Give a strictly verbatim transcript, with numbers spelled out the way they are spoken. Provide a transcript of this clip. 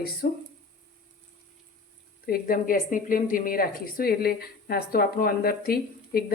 લઈશું. તો એકદમ ગેસની ફ્લેમ ધીમી રાખીશું, એટલે નાસ્તો આપણો અંદરથી એકદમ.